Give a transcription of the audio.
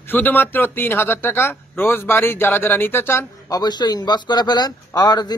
শুধুমাত্র 3000 টাকা। রোজ বাড়ি যারা যারা নিতে চান অবশ্যই ইনবক্স করে ফেলেন।